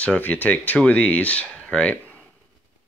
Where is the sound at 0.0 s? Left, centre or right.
Centre.